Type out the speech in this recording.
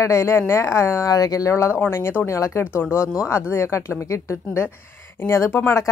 ഇടയിൽ തന്നെ അഴകലുള്ള ഉണങ്ങിയ തുണികളൊക്കെ എടുത്തുകൊണ്ട് വന്നു. അത് കട്ടിലുമ്മയ്ക്ക് ഇട്ടിട്ടുണ്ട്. ഇനി അതിപ്പോൾ മടക്കാൻ.